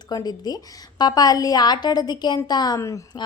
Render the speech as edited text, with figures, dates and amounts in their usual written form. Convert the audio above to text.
ಕುತ್ಕೊಂಡಿದ್ವಿ. ಪಾಪ ಅಲ್ಲಿ ಆಟ ಆಡೋದಕ್ಕೆ ಅಂತ.